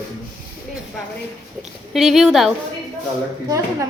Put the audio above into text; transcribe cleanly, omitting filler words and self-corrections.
Review দাও।